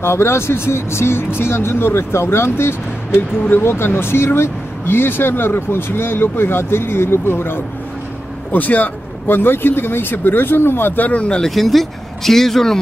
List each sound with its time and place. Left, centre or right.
0.0 s speech: left
8.5 s speech: left
11.1 s speech: left
11.4 s speech: centre